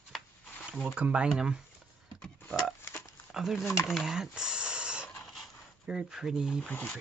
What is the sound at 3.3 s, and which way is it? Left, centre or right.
Speech, centre.